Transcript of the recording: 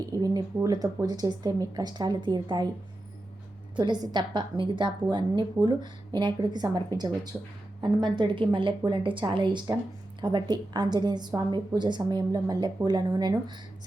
ఇవన్నీ పువ్వులతో పూజ చేస్తే మీ కష్టాలు తీరుతాయి. తులసి తప్ప మిగతా అన్ని పూలు వినాయకుడికి సమర్పించవచ్చు. హనుమంతుడికి మల్లెపూలు అంటే చాలా ఇష్టం. కాబట్టి ఆంజనేయ స్వామి పూజ సమయంలో మల్లెపూల నూనెను.